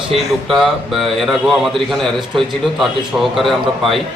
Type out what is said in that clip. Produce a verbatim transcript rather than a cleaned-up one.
সেই লোকটা আহ, এর আগেও আমাদের এখানে অ্যারেস্ট হয়েছিল, তাকে সহকারে আমরা পাই।